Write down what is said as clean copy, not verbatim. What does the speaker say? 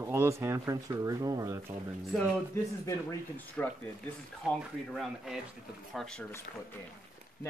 All those handprints are original, or that's all been So this has been reconstructed. This is concrete around the edge that the Park Service put in.